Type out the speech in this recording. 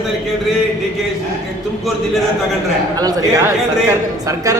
ಕೇಳ್ರಿ, DK Tumakuru ಜಿಲ್ಲೆದ ತಗೊಂಡ್ರೆ ಅಲ್ಲ ಸರ್, ಈಗ ಕೇಳ್ರಿ. ಸರ್ಕಾರ.